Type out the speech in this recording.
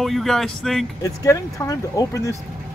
What you guys think. It's getting time to open this.